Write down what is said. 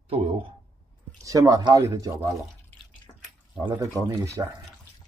豆油，先把它给它搅拌了，完了再搞那个馅儿。